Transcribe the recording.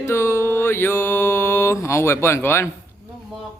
To you เอาไว้ป้อนก่อน